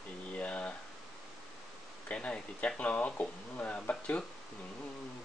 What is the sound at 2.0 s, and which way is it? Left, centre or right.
Speech, centre.